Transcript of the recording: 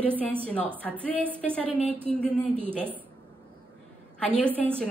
選手の撮影スペシャルメイキングムービーです。羽生選手。